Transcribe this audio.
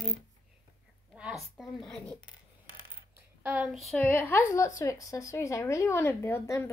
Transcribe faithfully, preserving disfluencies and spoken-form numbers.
That's the money. Um, so it has lots of accessories. I really want to build them.